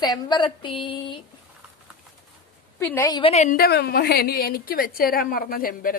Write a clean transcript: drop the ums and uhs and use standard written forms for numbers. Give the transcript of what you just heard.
ചെമ്പരത്തി. പിന്നെ ഇവൻ എനിക്ക് വെച്ചുതരാൻ മറന്ന ചെമ്പരത്തി.